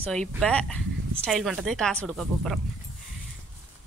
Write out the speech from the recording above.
So இப்போ style பண்ணுறதுக்கு காசு கொடுக்க போகிறோம்.